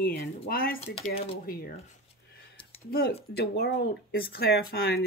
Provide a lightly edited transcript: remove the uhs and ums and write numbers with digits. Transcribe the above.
End. Why is the devil here? Look, the world is clarifying.